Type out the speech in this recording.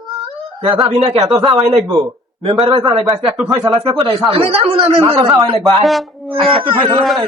কে যাবি না কে? তোর যাওয়াই নাকবো। মেম্বার ভাই জানাই আজকে একটু ফয়সালা আজকে কোথায় ছাড়বো। আমি যাবো না মেম্বার। তোর যাওয়াই নাকবো, আজকে একটু ফয়সালা কোথায়।